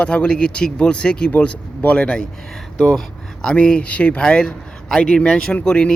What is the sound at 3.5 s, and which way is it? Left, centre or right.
Speech, left.